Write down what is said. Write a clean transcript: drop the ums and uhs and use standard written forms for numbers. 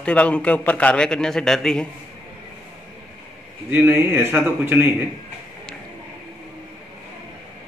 विभाग उनके ऊपर कार्रवाई करने से डर रही है? जी नहीं, ऐसा तो कुछ नहीं है।